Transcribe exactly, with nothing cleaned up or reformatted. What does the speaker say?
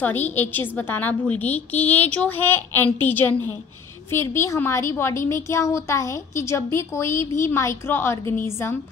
Sorry, एक चीज़ बताना भूल गई कि ये जो है एंटीजन है, फिर भी हमारी बॉडी में क्या होता है कि जब भी कोई भी माइक्रो ऑर्गेनिज्म।